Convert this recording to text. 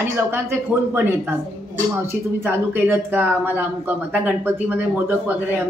आणि लोकांचे फोन पण येतात की मावशी तुम्ही चालू केलं का, आम्हाला अमुक. आता गणपतीमध्ये मोदक वगैरे.